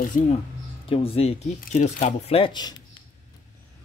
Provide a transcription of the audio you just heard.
Que eu usei aqui, tirei os cabos flat.